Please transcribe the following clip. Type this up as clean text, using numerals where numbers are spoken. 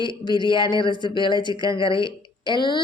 Biryani റെസിപ്പികൾ, chicken കറി എല്ലാം.